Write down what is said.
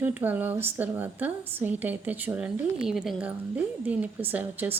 12 hours తర్వాత sweet అయితే చూడండి ఈ విధంగా ఉంది. దీన్ని ఇప్పుడు సర్వ్ చేసుకుందాం.